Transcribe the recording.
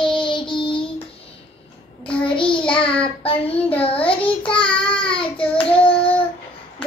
धरिला पंढरीचा चोर.